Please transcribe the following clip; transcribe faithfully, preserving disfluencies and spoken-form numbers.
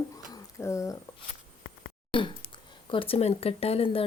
കുറച്ച് മെനക്കെട്ടാൽ എന്താണ്.